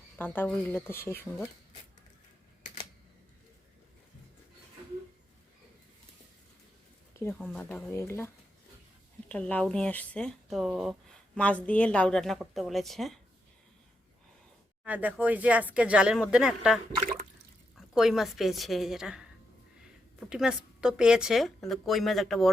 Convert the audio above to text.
বাঁধাকপিগুলো তো সেই সুন্দর। কীরকম বাঁধাকপি এগুলা। একটা লাউ নিয়ে আসছে, তো মাছ দিয়ে লাউ রান্না করতে বলেছে। আর দেখো ওই যে আজকে জালের মধ্যে না একটা কই মাছ পেয়েছে, যেটা পুঁটি মাছ তো পেয়েছে, কিন্তু কই মাছ একটা বড়।